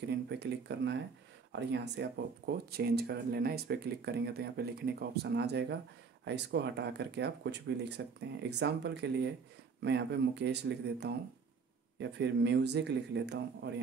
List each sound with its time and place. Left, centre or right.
0.3 s speech: right